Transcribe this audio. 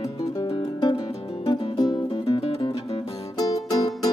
(no speech)